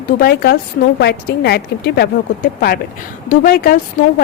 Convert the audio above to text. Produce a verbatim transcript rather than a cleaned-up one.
Dubai girl snow whitening night ক্রিমটি ব্যবহার করতে পারবেন। Dubai girl snow.